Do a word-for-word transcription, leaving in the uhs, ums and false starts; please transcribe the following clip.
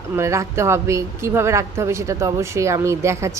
মানে রাখতে হবে। কিভাবে রাখতে হবে সেটা তো অবশ্যই আমি দেখাচ্ছি।